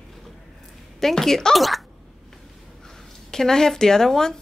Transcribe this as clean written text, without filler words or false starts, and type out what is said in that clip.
Thank you. Oh! Can I have the other one?